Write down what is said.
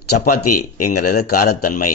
சப்பாத்திங்கிறது காரத்தன்மை.